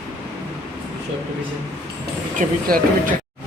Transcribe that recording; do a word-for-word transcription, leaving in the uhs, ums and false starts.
পিছে পিছে, একটু পিছে।